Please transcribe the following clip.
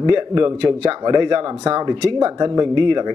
Điện đường trường trạm ở đây ra làm sao thì chính bản thân mình đi là cái.